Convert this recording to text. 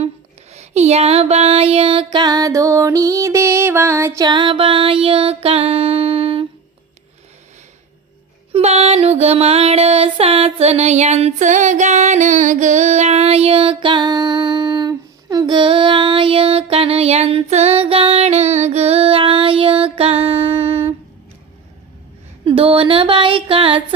या बायका दोन्ही देवाच्या बायका. बानुगमाळ साचन यांचं गाणं ग आयका, ग आयकान यांचं गाणं ग आयका. दोन बायकाच.